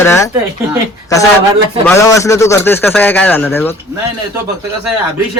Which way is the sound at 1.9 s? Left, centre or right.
Centre.